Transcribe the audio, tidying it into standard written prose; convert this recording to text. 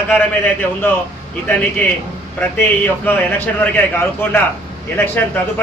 సహకారం ఏదైతే ఉందో ఇతనికి ప్రతి ఒక్క ఎలక్షన్ వరకే కాకుండా ఎలక్షన్ తదుపరి.